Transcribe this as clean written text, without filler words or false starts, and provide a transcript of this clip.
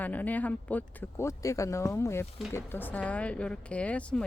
원에 한 포트. 꽃대가 너무 예쁘게 또 살 이렇게 숨어.